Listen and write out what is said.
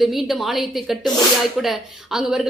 மீண்டும் ஆலயத்தை கட்டும்படியாய் கூட அங்கு அவர்கள்.